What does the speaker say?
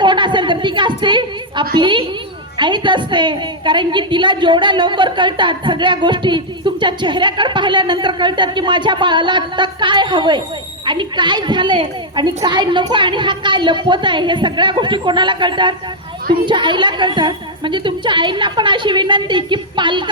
कोण असेल तर ती काय असते? आपली आईच असते. कारण की तिला जेवढ्या लवकर कळतात सगळ्या गोष्टी, तुमच्या चेहऱ्याकडे पाहिल्यानंतर कळतात की माझ्या बाळाला आता काय हवंय आणि काय झालंय आणि काय नको आणि हा काय लपवत आहे. हे सगळ्या गोष्टी कोणाला कळतात? तुमच्या आईला कळतात. म्हणजे तुमच्या आईंना पण अशी विनंती की पालक.